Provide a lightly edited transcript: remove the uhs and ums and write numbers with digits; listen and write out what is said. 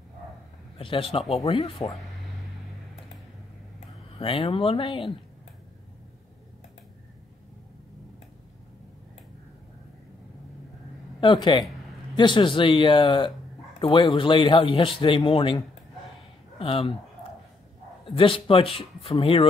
But that's not what we're here for. Ramblin' man. Okay, this is the way it was laid out yesterday morning. This much from here.